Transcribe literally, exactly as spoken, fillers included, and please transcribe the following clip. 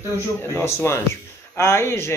É nosso anjo. Aí, gente.